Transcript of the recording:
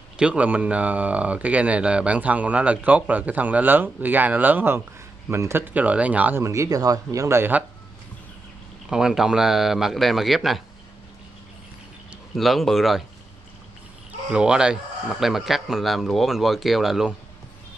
Trước là mình cái cây này là bản thân của nó là cốt, là cái thân nó lớn, cái gai nó lớn hơn. Mình thích cái loại lá nhỏ thì mình ghép cho thôi, không vấn đề gì hết. Quan trọng là mặt đây mà ghép này lớn bự rồi, lũa ở đây, mặt đây mà cắt mình làm lũa mình bôi keo lại luôn.